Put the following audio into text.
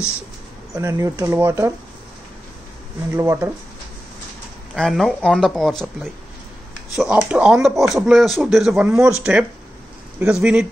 In a neutral water, mineral water, and now on the power supply. So after on the power supply also there is one more step, because we need.